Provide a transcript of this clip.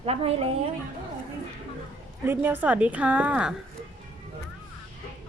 รับให้แล้ว ลิดเมลสวัสดีค่ะ